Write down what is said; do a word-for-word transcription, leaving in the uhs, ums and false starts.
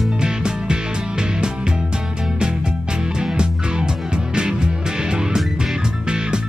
(no speech)